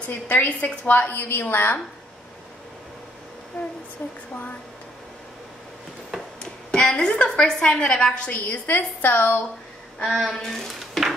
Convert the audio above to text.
It's a 36 watt UV lamp. 36 watt. And this is the first time that I've actually used this, so.